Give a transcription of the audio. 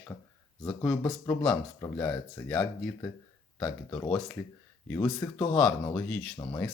З якою без проблем справляються як діти, так і дорослі, і усі, хто гарно логічно мислить.